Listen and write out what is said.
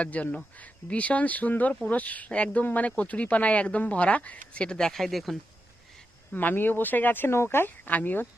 জন্য ভীষণ সুন্দর, পুরো একদম মানে কচুরিপানায় একদম ভরা, সেটা দেখাই দেখুন। মামিও বসে গেছে নৌকায়, আমিও।